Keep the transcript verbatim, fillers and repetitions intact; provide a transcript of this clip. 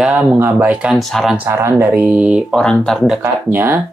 Mengabaikan saran-saran dari orang terdekatnya.